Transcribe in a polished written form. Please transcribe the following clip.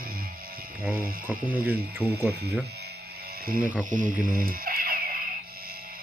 갖고 놀긴 좋을 것 같은데? 좋네, 갖고 놀기는.